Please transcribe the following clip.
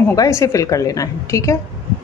होगा, इसे फिल कर लेना है, ठीक है।